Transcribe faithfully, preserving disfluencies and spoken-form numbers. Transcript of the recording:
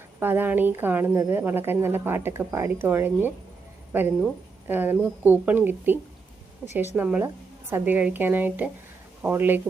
അപ്പോൾ അതാണ് ഈ കാണുന്നത്. വള്ളക്കാരൻ നല്ല പാട്ടൊക്കെ പാടി തുഴഞ്ഞ് വരുന്നു. നമുക്ക് കൂപ്പൺ കിട്ടി. ശേഷം നമ്മൾ സദ്യ കഴിക്കാനായിട്ട് ഹോളിലേക്ക്.